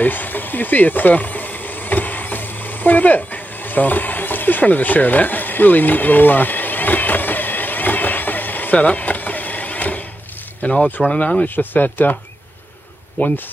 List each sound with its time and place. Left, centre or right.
0.0 s a sound: left
10.7 s speech: centre
11.4 s speech: left